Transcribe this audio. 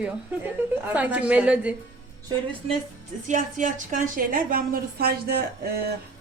Evet, Sanki arkadaşlar, melodi. Şöyle üstüne siyah siyah çıkan şeyler. Ben bunları sacda.